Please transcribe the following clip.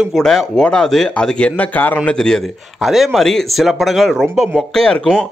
கூட ஓடாது. அதுக்கு என்ன காரணம்னே தெரியாது. அதே மாதிரி சில படங்கள் ரொம்ப மொக்கையாக இருக்கும்.